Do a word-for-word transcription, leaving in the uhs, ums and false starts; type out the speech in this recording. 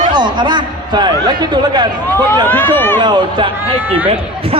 ออกอะป่ะ ใช่ และคิดดูแล้วกัน คนอย่างพี่โชคของเราจะให้กี่เม็ด